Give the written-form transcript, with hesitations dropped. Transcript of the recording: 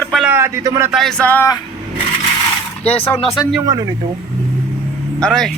Pala, dito muna tayo sa Quezon. Nasaan yung ano nito? Aray.